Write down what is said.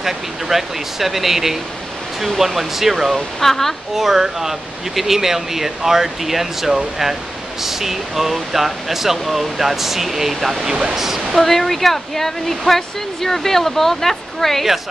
Contact me directly, 788-2110. Or you can email me at rdienzo@co.slo.ca.us. Well, there we go. If you have any questions, you're available. That's great. Yes,